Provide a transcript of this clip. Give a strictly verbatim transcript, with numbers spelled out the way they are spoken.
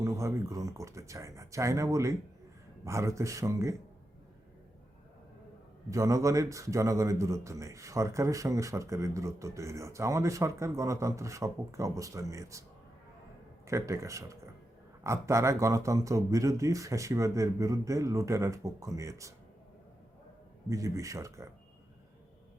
কোনোভাবেই গ্রহণ করতে চায় না। চায় না বলেই ভারতের সঙ্গে জনগণের জনগণের দূরত্ব নেই, সরকারের সঙ্গে সরকারের দূরত্ব তৈরি হচ্ছে। আমাদের সরকার গণতন্ত্রের সপক্ষে অবস্থান নিয়েছে, কেয়ারটেকার সরকার, আর তারা গণতন্ত্র বিরোধী ফ্যাসিবাদের বিরুদ্ধে লুটেরার পক্ষ নিয়েছে, বিজেপি সরকার।